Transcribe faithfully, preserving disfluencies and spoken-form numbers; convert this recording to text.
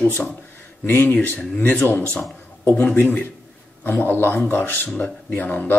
Məşğulsan, nə edirsən, necə olmusan, o bunu bilmir. Amma Allahın qarşısında dayananda.